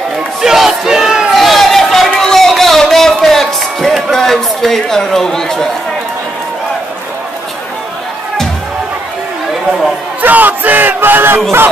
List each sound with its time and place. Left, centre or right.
0.4 s battle cry: centre
1.3 s a sound: centre
2.1 s music: centre
10.2 s battle cry: right